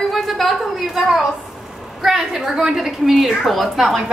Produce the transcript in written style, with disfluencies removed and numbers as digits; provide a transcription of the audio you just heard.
Everyone's about to leave the house. Granted, we're going to the community pool. It's not like